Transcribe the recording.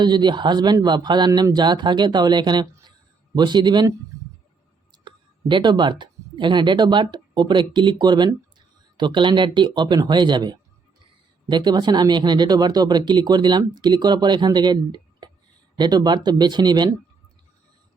যদি হাজব্যান্ড বা father name যা থাকে, তাহলে এখানে বসিয়ে দিবেন। Date of birth, এখানে date of birth ওপরে ক্লিক করবেন, তো ক্যালেন্ডারটি ওপেন হয়ে যাবে। দেখতে পাচ্ছেন, আমি এখানে ডেট অফ বার্থের ওপরে ক্লিক করে দিলাম। ক্লিক করার পরে এখান থেকে date of birth বেছে নেবেন।